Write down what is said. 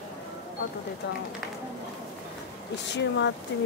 あとでタウン一周回ってみ。